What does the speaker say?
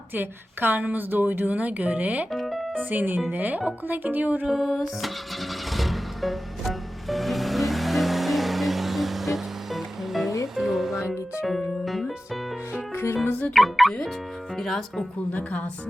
Karnımız doyduğuna göre seninle okula gidiyoruz. Evet, yoldan geçiyoruz. Kırmızı düt düt biraz okulda kalsın.